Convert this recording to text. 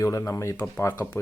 நம்ம இப்போ பார்க்க.